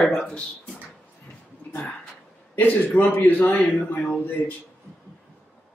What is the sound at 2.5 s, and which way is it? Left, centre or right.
A man's voice, left.